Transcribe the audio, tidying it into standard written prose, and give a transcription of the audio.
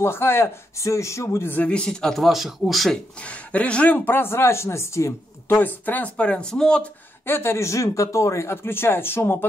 Плохая, все еще будет зависеть от ваших ушей. Режим прозрачности, то есть Transparency Mode, это режим, который отключает шумоподавление.